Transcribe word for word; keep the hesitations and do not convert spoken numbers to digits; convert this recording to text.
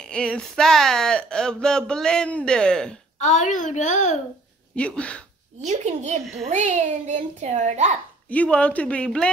Inside of the blender? I don't know. You You can get blended and turned up. You want to be blended?